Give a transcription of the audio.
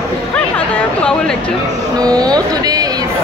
Huh, I thought you have 2-hour lecture. No, today is.